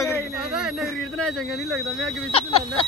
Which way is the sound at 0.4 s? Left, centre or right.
Centre.